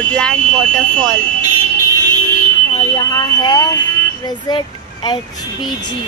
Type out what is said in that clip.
Woodland waterfall और यहाँ है विजिट HBG।